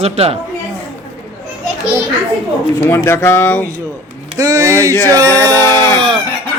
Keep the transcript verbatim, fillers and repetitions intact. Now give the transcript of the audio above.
হাজারটা। সুমন দেখাও। দুইশো।